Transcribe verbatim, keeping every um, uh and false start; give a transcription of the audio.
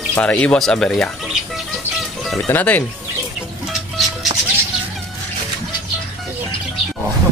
Para iwas aberya. Kabit na natin.